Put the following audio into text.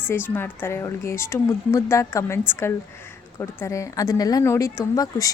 Message ಮಾಡ್ತಾರೆ ಅವಳಿಗೆ, ಎಷ್ಟು ಮುದ್ದು ಮುದ್ದಾಗಿ ಕಮೆಂಟ್ಸ್ಗಳು ಕೊಡ್ತಾರೆ. ಅದನ್ನೆಲ್ಲ ನೋಡಿ ತುಂಬ ಖುಷಿ.